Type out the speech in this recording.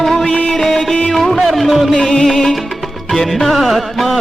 ഉയിരേകി ഉണർന്നു നീ എന്നാത്മാ.